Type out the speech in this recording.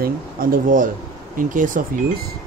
On the wall in case of use.